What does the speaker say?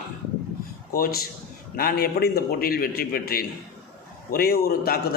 Coach, நான் எப்படி இந்த போட்டியில் வெற்றி பெற்றேன்? ஒரே ஒரு தாக்குதல்.